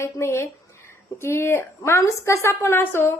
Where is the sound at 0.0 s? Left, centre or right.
Left.